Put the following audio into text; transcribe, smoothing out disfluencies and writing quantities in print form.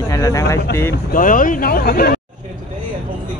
Hay là đang livestream? Trời ơi, nói.